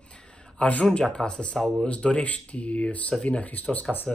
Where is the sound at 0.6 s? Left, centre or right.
Left.